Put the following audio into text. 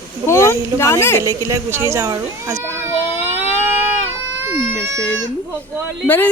বুলি আহিলোঁ, মানে গেলেকীলৈ গুচি যাওঁ আৰু।